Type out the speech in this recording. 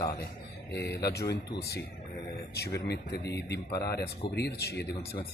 E la gioventù sì, ci permette di imparare a scoprirci e di conseguenza.